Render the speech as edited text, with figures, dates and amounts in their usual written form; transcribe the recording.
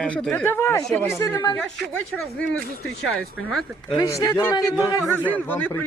Та давайте, пішли до мене. Я щовечора з ними зустрічаюсь, розумієте? Пішли до мене в магазин, вони.